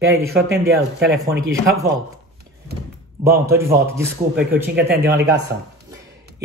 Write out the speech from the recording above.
Pera aí, deixa eu atender o telefone aqui e já volto. Bom, tô de volta. Desculpa, é que eu tinha que atender uma ligação.